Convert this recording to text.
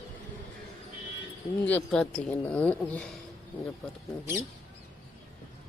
இங்கே பார்த்தீங்கன்னா, இங்கே பாருங்க.